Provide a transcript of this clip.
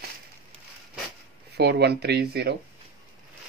4130.